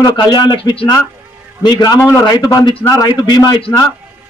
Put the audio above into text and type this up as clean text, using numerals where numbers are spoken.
కళ్యాణ లక్ష్మి ఇచ్చినా, మీ గ్రామంలో రైతు బంధు ఇచ్చినా, రైతు బీమా ఇచ్చినా,